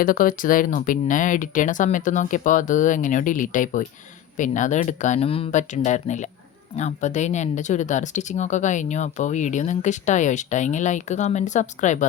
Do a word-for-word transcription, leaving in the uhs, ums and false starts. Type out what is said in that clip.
ഇതൊക്കെ വെച്ചതായിരുന്നു. പിന്നെ എഡിറ്റ് ചെയ്യണ സമയത്ത് നോക്കിയപ്പോൾ അത് എങ്ങനെയോ ഡിലീറ്റായി പോയി. പിന്നെ അത് എടുക്കാനും പറ്റുണ്ടായിരുന്നില്ല. അപ്പോൾ ദേ ഞാൻ എന്റെ ചുരിദാർ സ്റ്റിച്ചിങ്ങൊക്കെ കഴിഞ്ഞു. അപ്പോൾ വീഡിയോ നിങ്ങൾക്ക് ഇഷ്ടമായോ? ഇഷ്ടമായെങ്കിൽ like, comment, subscribe.